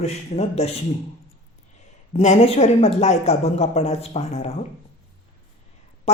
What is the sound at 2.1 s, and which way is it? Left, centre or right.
Speech, left.